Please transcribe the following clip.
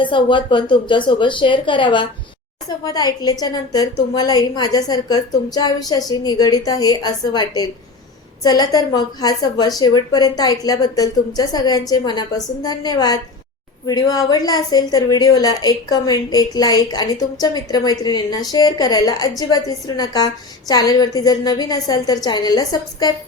संवाद पण तुमच्यासोबत शेअर करावा. हा संवाद ऐकल्याच्या नंतर तुम्हालाही माझ्यासारखंच तुमच्या आयुष्याशी निगडीत आहे असं वाटेल. चला तर मग, हा संवाद शेवटपर्यंत ऐकल्याबद्दल तुमच्या सगळ्यांचे मनापासून धन्यवाद. व्हिडिओ आवडला असेल तर व्हिडिओला एक कमेंट, एक लाईक आणि तुमच्या मित्रमैत्रिणींना शेअर करायला अजिबात विसरू नका. चॅनलवरती जर नवीन असाल तर चॅनलला सबस्क्राईब.